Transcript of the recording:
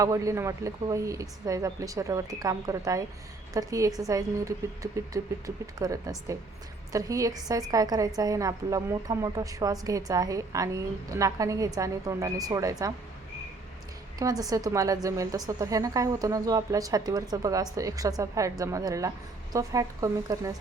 आवडली ना, वाटलं की बाबा ही एक्सरसाइज आपल्या शरीरावरती काम करत आहे, तर ती एक्सरसाइज मी repeat repeat repeat repeat करत असते. तर ही एक्सरसाइज काय करायचं आहे ना, आपल्याला मोठा मोठा श्वास घ्यायचा आहे आणि नाकाने घ्यायचा आणि तोंडाने सोडायचा, किंवा जसं तुम्हाला जमेल तसं. तर ह्यानं काय होतं ना, जो आपला छातीवरचा बघा असतो एक्स्ट्राचा फॅट जमा झालेला, तो फॅट कमी करण्यासाठी.